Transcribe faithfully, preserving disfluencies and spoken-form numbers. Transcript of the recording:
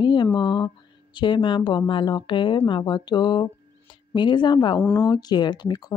ما که من با ملاقه مواد رو می‌ریزم و اونو گرد می‌کنم.